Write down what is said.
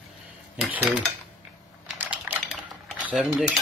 Into 7 dish.